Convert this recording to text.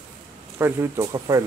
File hlui tawh kha file.